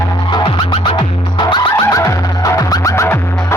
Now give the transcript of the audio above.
(no speech)